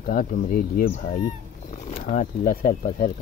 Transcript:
का तुमरे लिए भाई, हाथ लसर पसर।